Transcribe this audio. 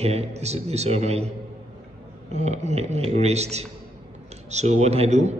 Here, these are my wrist. So what I do,